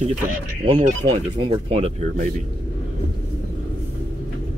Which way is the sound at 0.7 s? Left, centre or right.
Centre.